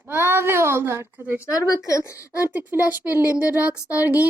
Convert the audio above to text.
Mavi oldu arkadaşlar. Bakın, artık flash belleğimde Rockstar Game.